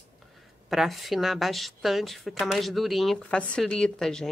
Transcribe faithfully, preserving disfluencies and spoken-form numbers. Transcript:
Pra afinar bastante, ficar mais durinho, que facilita, gente.